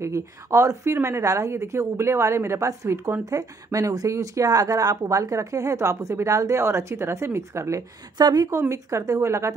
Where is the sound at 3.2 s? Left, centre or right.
Right.